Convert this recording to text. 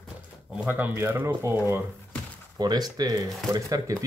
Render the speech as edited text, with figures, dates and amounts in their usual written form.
Vamos a cambiarlo por este arquetipo.